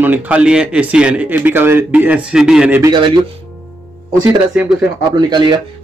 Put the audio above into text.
लोग निकाल लिए AC and AB का, CB and AB का वैल्यू। उसी तरह same to same आप लोग निकालिएगा।